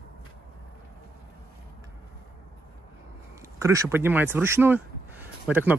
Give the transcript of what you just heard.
Крыша поднимается вручную. В этой кнопке.